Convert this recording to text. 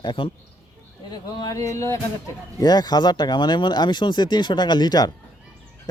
এখন? এরকম আর হলো 1000 টাকা। 1000 টাকা, মানে আমি শুনছি 300 টাকা লিটার।